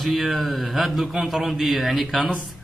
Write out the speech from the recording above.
هاد le compte rendu يعني كنص.